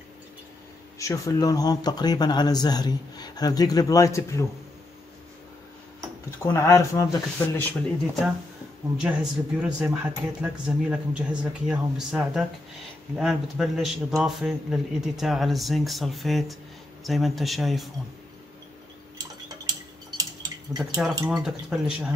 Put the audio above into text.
شوف اللون هون تقريبا على زهري. هلا بدي يقلب light blue. بتكون عارف ما بدك تبلش بال EDTA ومجهز ال burette زي ما حكيت لك، زميلك مجهز لك إياها وبيساعدك. الآن بتبلش إضافة لل EDTA على ال zinc sulfate زي ما انت شايف هون. بدك تعرف من وين بدك تبلش. اهم.